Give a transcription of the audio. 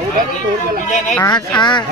अहाँ।